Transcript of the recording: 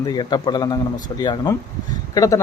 எட்டப்படலாம் தாங்க நம்ம சொல்லி ஆகணும். கிட்டத்தட்ட.